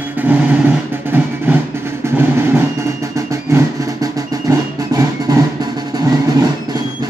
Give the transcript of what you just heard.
(no speech)